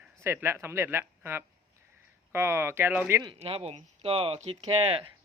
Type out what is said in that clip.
เสร็จแล้วสำเร็จแล้วนะครับ ก็แกนเราลิ้นนะครับผมก็คิดแค่